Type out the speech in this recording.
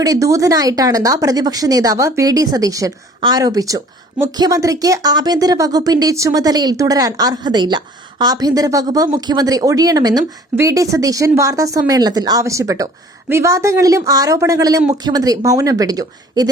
ദൂതനായിട്ടാണെന്ന് പ്രതിപക്ഷ നേതാവ് വി.ഡി. സതീശൻ ആരോപിച്ചു. മുഖ്യമന്ത്രിക്ക് ആഭ്യന്തര വകുപ്പിന്റെ ചുമതലയിൽ തുടരാൻ അർഹതയില്ല. ആഭ്യന്തര വകുപ്പ് മുഖ്യമന്ത്രി ഒഴിയണമെന്നും വി.ഡി. സതീശൻ വാർത്താസമ്മേളനത്തിൽ ആവശ്യപ്പെട്ടു. വിവാദങ്ങളിലും ആരോപണങ്ങളിലും മുഖ്യമന്ത്രി മൌനം വെടിഞ്ഞു.